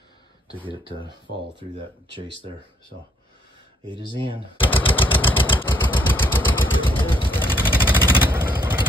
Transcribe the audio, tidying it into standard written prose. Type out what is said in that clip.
to get it to fall through that chase there. So it is in.